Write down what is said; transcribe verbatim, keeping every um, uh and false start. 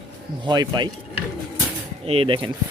ভয় পায়। এই দেখেন।